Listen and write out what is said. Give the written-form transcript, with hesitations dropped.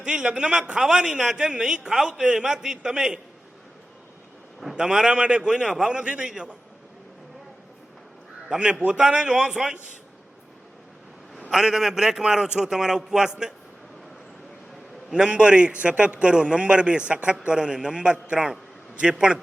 લગ્નમાં ખાવાની ના છે, નહીં ખાવ તો એમાંથી તમે તમારા માટે કોઈને અભાવ નથી થઈ જવા. તમને પોતાને જ હોશ હોય છે અને તમે બ્રેક મારો છો તમારા ઉપવાસને. નંબર 1, સતત કરો. નંબર 2, સખત કરો ને નંબર 3, જે પણ.